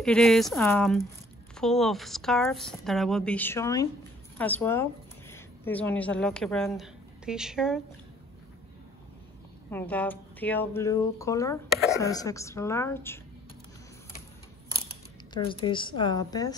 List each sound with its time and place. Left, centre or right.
0.0 s speech: centre
9.7 s speech: centre
15.3 s speech: centre